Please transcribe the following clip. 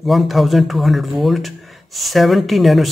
1200 volt, 70 nanosecond.